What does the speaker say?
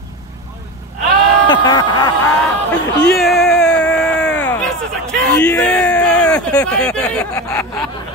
Yeah! This is a catfish tournament, baby!